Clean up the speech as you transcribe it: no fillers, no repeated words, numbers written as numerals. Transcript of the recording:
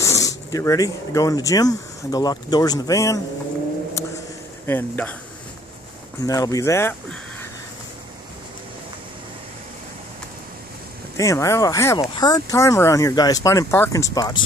Get ready to go in the gym. I go lock the doors in the van. And that'll be that. But damn, I have a hard time around here, guys, finding parking spots.